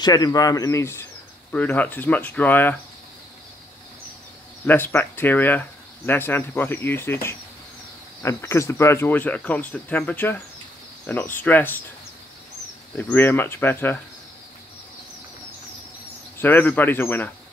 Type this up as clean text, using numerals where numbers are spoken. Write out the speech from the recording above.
Shed environment in these brooder huts is much drier, less bacteria, less antibiotic usage, and because the birds are always at a constant temperature, they're not stressed, they rear much better. So everybody's a winner.